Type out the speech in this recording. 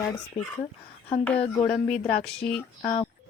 ಆಡಿಸ್ಬೇಕು. ಹಂಗೆ ಗೋಡಂಬಿ, ದ್ರಾಕ್ಷಿ.